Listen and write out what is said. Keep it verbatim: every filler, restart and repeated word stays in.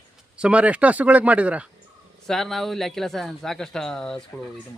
ಸುಮಾರು ಎಷ್ಟು ಹಸುಗಳಿಗೆ ಮಾಡಿದ್ರ? ಸರ್, ನಾವು ಲೆಕ್ಕಿಲ್ಲ ಸರ್, ಸಾಕಷ್ಟು ಹಸುಗಳು ಇದು.